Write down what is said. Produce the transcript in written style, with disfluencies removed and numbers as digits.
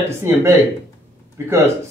To CMBay because